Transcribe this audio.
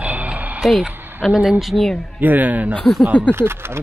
Babe, I'm an engineer. Yeah, no.